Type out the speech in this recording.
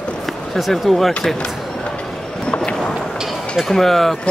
Känns helt overkligt. Jag kommer på.